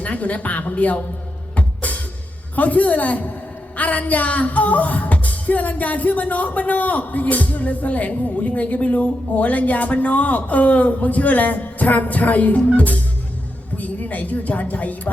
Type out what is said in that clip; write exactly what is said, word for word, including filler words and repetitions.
นะอยู่ในป่าคนเดียว เขาชื่ออะไร อรัญญา อ๋อชื่ออรัญญาชื่อบ้านนอกบ้านนอก ได้ยินชื่อแล้วแสลงหูยังไงก็ไม่รู้ โอ้ยรัญญาบ้านนอก เออ มึงชื่ออะไร ชาญชัย ผู้หญิงที่ไหนชื่อชาญชัย